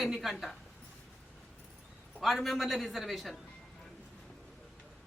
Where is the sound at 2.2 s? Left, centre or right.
Centre.